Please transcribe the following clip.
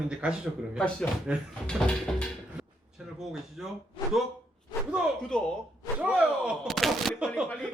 이제 가시죠 그러면. 가시죠. 채널 보고 계시죠? 구독, 구독, 구독, 좋아요. 빨리 빨리 빨리.